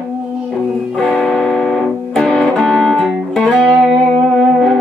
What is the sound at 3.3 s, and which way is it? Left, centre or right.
Music, centre.